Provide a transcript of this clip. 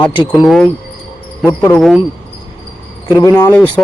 மாற்றிக்கொள்வோம், முற்படுவோம். கிருபையினாலே.